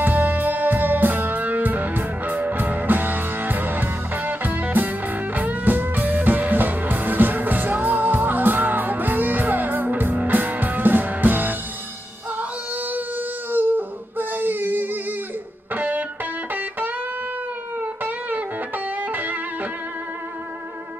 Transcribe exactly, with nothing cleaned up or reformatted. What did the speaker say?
To the shore, baby. Oh, baby.